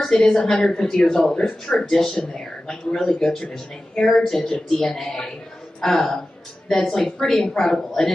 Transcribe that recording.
It is 150 years old. There's tradition there, like really good tradition, a heritage of DNA that's like pretty incredible. And